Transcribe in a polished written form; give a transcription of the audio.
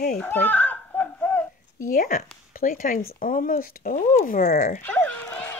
Hey, playtime's almost over.